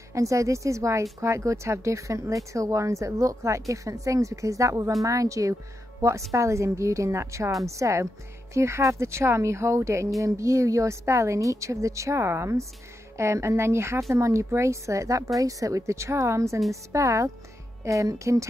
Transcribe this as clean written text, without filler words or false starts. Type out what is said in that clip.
And so this is why it's quite good to have different little ones that look like different things, because that will remind you what spell is imbued in that charm. So if you have the charm, you hold it and you imbue your spell in each of the charms, and then you have them on your bracelet. That bracelet with the charms and the spell can